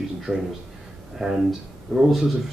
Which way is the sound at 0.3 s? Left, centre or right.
Right.